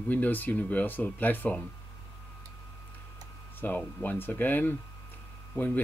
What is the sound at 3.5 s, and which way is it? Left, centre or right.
Speech, left.